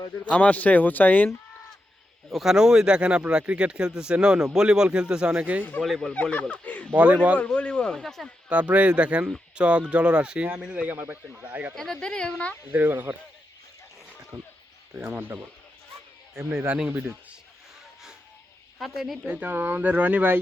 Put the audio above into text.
আমার সে হোসাইন, ওখানেও ওই দেখেন আপনারা ক্রিকেট খেলতেছে, no no volleyball খেলতেছে অনেকেই, volleyball volleyball volleyball. Volleyball. তারপরে এই দেখেন চক জলরাশি। আমি যাই আমার বাচ্চা। দেরি হইব না। দেরি হইব না। এখন তুই আমার ডাবল এমনি রানিং ভিডিও। হাতে নিটু। এই তো আমাদের রনি ভাই।